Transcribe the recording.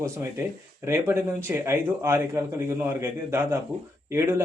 కోసం అయితే రేపటి నుంచి 5-6 ఎకరాలు కలిగి ఉన్న వారికి అయితే దాదాపు 7.